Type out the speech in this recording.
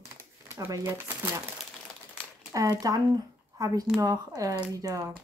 Aber jetzt, ja. Dann habe ich noch wieder.